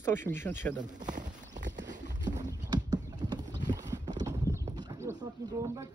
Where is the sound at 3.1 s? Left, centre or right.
Centre.